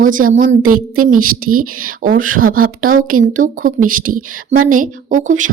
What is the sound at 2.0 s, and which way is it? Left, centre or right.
Speech, right.